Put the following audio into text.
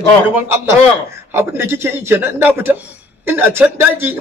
Girman Allah, abin da kike yi kenan ina fita ina can daji.